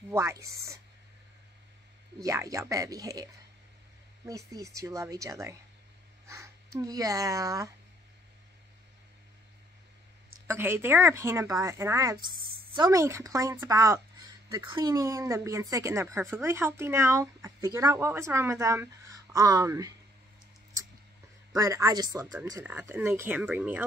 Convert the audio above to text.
Twice. Yeah, y'all better behave. At least these two love each other. Yeah. Okay, they're a pain in the butt, and I have so many complaints about the cleaning, them being sick, and they're perfectly healthy now. I figured out what was wrong with them. But I just love them to death, and they can bring me a